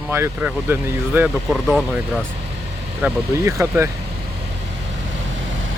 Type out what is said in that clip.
Маю 3 години їзди до кордону якраз. Треба доїхати.